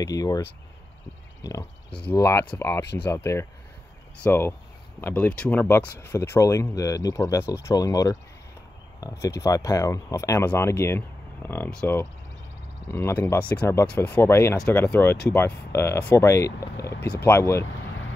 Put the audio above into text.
Make it yours. You know, there's lots of options out there. So I believe 200 bucks for the trolling, the Newport Vessels trolling motor, 55 pound off Amazon again. So I think about 600 bucks for the 4x8, and I still got to throw a 4x8 piece of plywood.